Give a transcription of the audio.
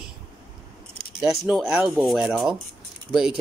There's no elbow at all, but it